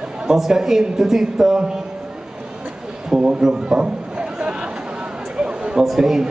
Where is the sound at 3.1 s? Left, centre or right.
Centre.